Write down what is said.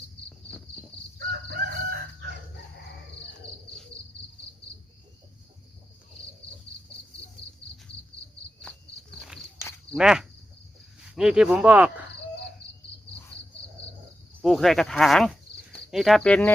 เห็นไหม นี่ที่ผมบอก ปลูกใส่กระถาง นี่ถ้าเป็น